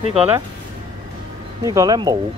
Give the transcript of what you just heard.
呢個咧？呢個咧無。